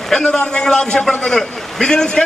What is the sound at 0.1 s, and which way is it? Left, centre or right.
A man's voice, centre.